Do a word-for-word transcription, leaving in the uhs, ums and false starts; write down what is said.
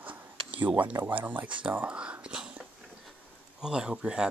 You wonder why I don't like snow. Well, I hope you're happy.